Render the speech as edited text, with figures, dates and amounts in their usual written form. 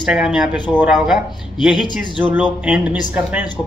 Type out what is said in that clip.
Instagram यहाँ पे show हो रहा होगा। यही चीज़ जो लोग एंड मिस करते हैं इसको।